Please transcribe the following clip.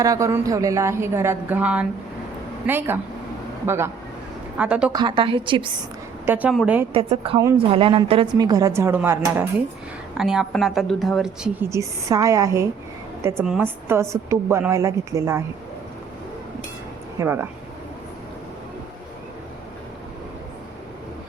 करून ठेवलेला आहे घरात घाण नाही का. बघा आता तो खात आहे चिप्स, त्याच्यामुळे त्याचं खाऊन झाल्यानंतरच मी घरात झाडू मारणार आहे. आणि आपण आता दुधावरची ही जी साय आहे त्याचं मस्त असं तूप बनवायला घेतलेलं आहे. हे बघा.